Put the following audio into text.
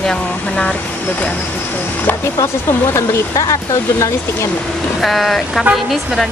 Yang menarik bagi anak itu. Berarti proses pembuatan berita atau jurnalistiknya, Bu? Kami ini sebenarnya.